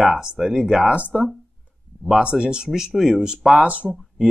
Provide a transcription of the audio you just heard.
Gasta? Ele gasta, basta a gente substituir o espaço e